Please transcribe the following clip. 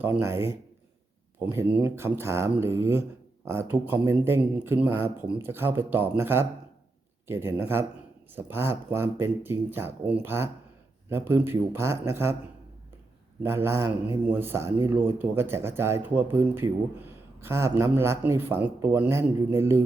ตอนไหน ผมเห็นคำถามหรือ ทุกคอมเมนต์เด้งขึ้นมา ผมจะเข้าไปตอบนะครับ เกตเห็นนะครับ สภาพความเป็นจริงจากองค์พระ และพื้นผิวพระนะครับ ด้านล่างนี่มวลสารนี่โรยตัวกระจายกระจายทั่วพื้นผิวคราบน้ำรักนี่ฝังตัวแน่นอยู่ในลื